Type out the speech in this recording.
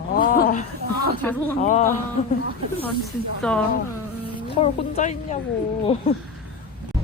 아, 죄송합니다. 아, 진짜. 털 혼자 있냐고.